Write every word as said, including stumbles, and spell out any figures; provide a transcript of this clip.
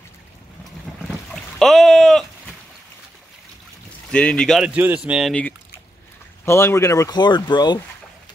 Oh! Didion, you gotta do this, man. You, how long we're gonna record, bro?